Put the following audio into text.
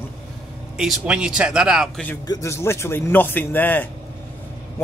is when you take that out, because there's literally nothing there.